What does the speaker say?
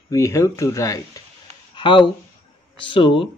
we have to write. How? So